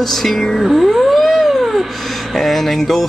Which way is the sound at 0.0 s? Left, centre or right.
Centre.